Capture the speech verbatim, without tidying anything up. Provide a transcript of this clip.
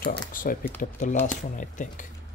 Stock, so I picked up the last one, I think.